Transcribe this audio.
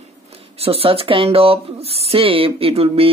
So such kind of shape it will be.